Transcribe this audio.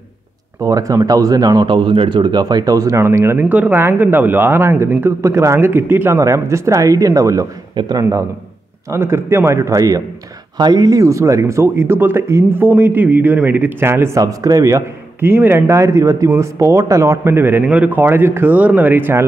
ഇപ്പോൾ for example 1000 ആണോ 1000 അടിച്ചു കൊടുക്കുക, 5000 ആണോ. നിങ്ങൾക്കൊരു റാങ്ക് ഉണ്ടാവുമല്ലോ, ആ റാങ്ക് നിങ്ങൾക്ക് ഇപ്പോൾ റാങ്ക് കിട്ടിയിട്ടില്ല എന്നറിയാം, ജസ്റ്റ് ഒരു ഐഡിയ ഉണ്ടാവുമല്ലോ എത്ര ഉണ്ടാവുന്നു. അതൊന്ന് കൃത്യമായിട്ട് ട്രൈ ചെയ്യാം, ഹൈലി യൂസ്ഫുൾ ആയിരിക്കും. സോ ഇതുപോലത്തെ ഇൻഫോർമേറ്റീവ് വീഡിയോന് വേണ്ടിയിട്ട് ചാനൽ സബ്സ്ക്രൈബ് ചെയ്യുക. കീം 2023 സ്പോട്ട് അലോട്ട്മെൻറ്റ് വരെ നിങ്ങളൊരു കോളേജിൽ കയറുന്നവരെ ഈ ചാനൽ.